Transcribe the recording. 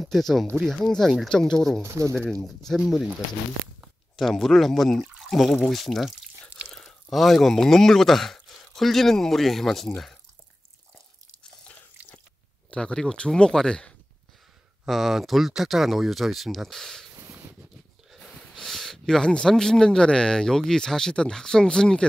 밑에서 물이 항상 일정적으로 흘러내리는 샘물입니다. 샘물. 자, 물을 한번 먹어보겠습니다. 아, 이거 먹는 물보다 흘리는 물이 많습니다. 자, 그리고 주목 아래 돌탁자가 놓여져 있습니다. 이거 한 30년 전에 여기 사시던 학성스님께.